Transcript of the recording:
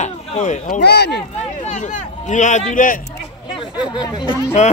Go ahead, hold on. You know how to do that? Huh?